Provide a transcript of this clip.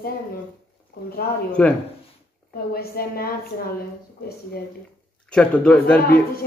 Ham, contrario. Sì. Poi West Ham e Arsenal, su questi derby. Certo, il derby.